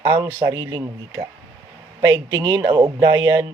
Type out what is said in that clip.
Ang sariling wika. Paigtingin ang ugnayan.